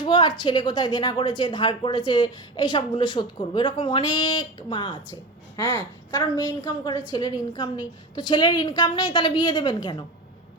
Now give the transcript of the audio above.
আর ছেলে কোথায় দেনা করেছে, ধার করেছে, এই সবগুলো শোধ করবো। এরকম অনেক মা আছে। হ্যাঁ, কারণ মেয়ে ইনকাম করে, ছেলের ইনকাম নেই। তো ছেলের ইনকাম নেই, তাহলে বিয়ে দেবেন কেন?